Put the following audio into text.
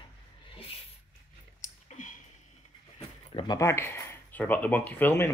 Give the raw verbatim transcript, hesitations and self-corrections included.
Grab my bag. Sorry about the wonky filming.